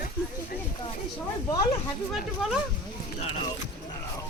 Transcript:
সবাই বল, happy birthday বলো। দাঁড়াও দাঁড়াও।